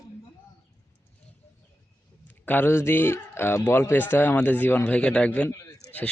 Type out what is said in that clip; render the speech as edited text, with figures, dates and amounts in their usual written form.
কারো যদি বল পেঁচতে হয় আমাদের জীবন ভাইকে ডাকবেন, সে।